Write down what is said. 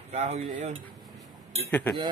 Kahoy na yun.